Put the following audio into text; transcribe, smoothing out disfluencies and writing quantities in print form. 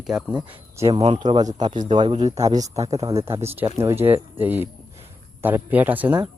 আপনি যে মন্ত্র বা যে তাবিজ দেওয়া, যদি তাবিজ থাকে তাহলে তাবিজটি আপনি ওই যে এই তার পেট আছে না,